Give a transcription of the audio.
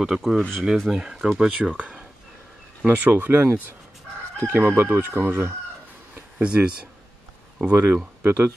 Вот такой вот железный колпачок. Нашел фланец с таким ободочком уже. Здесь варил